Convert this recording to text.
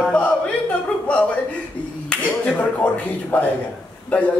पावे न रुक पावे, ये चित्र कौन खींच पाएगा? ना।